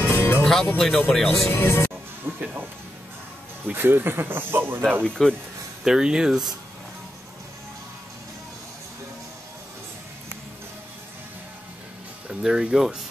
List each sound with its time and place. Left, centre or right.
0.0 s music: left
0.4 s music: centre
0.7 s speech: centre
1.5 s speech: left
2.3 s a sound: right
3.7 s speech: right
5.0 s speech: centre
5.9 s speech: centre
12.3 s speech: centre